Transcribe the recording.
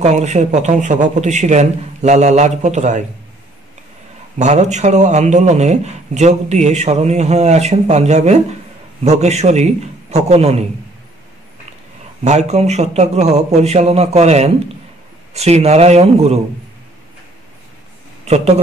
কংগ্রেসের প্রথম সভাপতি ছিলেন লালা লাজপত রায়। ভারত ছাড়ো আন্দোলনে যোগ দিয়ে স্মরণীয় হয়ে আছেন পাঞ্জাবের ভোগেশ্বরী ফকননী। ভাইকম সত্যাগ্রহ পরিচালনা করেন শ্রী নারায়ণ গুরু। চট্টগ্রাম।